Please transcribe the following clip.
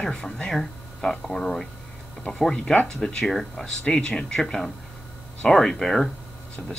Better from there, thought Corduroy. But before he got to the chair, a stagehand tripped on him. "Sorry, Bear," said the